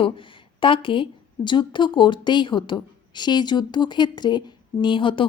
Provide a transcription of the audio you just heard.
তাকে যুদ্ধ করতেই হতো। সেই যুদ্ধক্ষেত্রে নিহত।